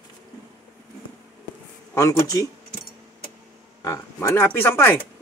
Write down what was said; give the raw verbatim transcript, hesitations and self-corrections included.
On kunci. Ha, mana api sampai?